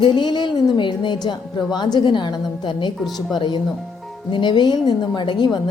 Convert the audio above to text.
ഗലീലയിൽ നിന്നും എഴുന്നേറ്റ പ്രവാചകനാണെന്നും തന്നെക്കുറിച്ച് പറയുന്നു. നിനവേയിൽ നിന്നും മടങ്ങി വന്ന.